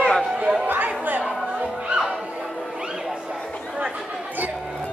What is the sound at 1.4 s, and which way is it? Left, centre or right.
Music, right.